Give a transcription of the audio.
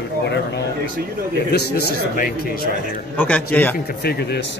Whatever and all. Okay, so you know Yeah, this is the main keys right here. Okay. So you can configure this.